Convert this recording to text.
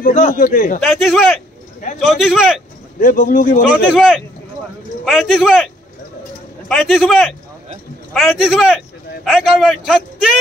33 रुपये, 34 रुपये, 34 रुपये, 35 रुपये, 35 रुपये, 35 रुपये, 36।